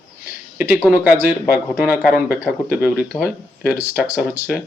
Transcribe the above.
এটি কোনো কাজের বা ঘটনার কারণ ব্যাখ্যা করতে ব্যবহৃত হয়। এর স্ট্রাকচার হচ্ছে।